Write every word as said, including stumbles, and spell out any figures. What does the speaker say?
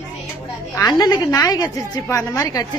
அண்ணனுக்கு நாய் கச்சிருச்சுப்பா, அந்த மாதிரி கடிச்சு.